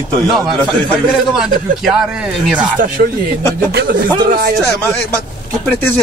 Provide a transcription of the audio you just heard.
Io, No, ma fai delle domande più chiare e mirate. Si sta sciogliendo, pian piano si sdraia. Cioè, ma che pretese?